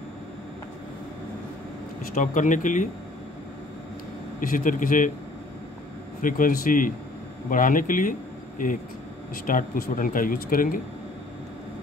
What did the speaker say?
Stop करने के लिए। इसी तरीके से फ्रीक्वेंसी बढ़ाने के लिए एक start push button का यूज करेंगे।